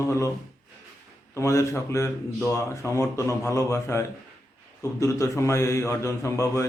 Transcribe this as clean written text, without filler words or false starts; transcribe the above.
হলো। তোমাদের সকলের দোয়া, সমর্থন ও ভালোবাসায় খুব দ্রুত সময়ে এই অর্জন সম্ভব হয়েছে।